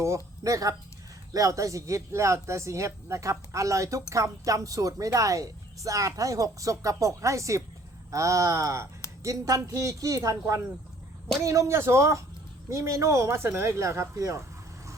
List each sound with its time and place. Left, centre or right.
0.4 s speech: right